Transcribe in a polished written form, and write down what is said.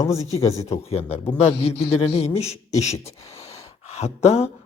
Yalnız iki gazete okuyanlar. Bunlar birbirlerine neymiş? Eşit. Hatta